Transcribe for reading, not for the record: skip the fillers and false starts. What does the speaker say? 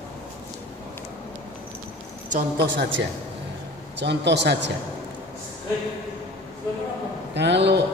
Contoh saja. Contoh saja. Kalau